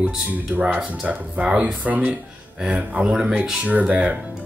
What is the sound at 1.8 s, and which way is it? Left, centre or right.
Speech, right.